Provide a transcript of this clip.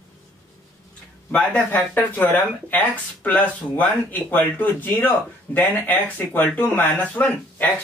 By the factor theorem, x plus 1 equal to 0, then x equal to minus 1. X